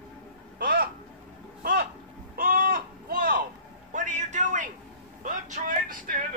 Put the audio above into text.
Ah! Ah! Oh! Whoa! What are you doing? I'm trying to stand.